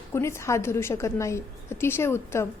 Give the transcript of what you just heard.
कुणीच हात धरू शकत नाही. अतिशय उत्तम.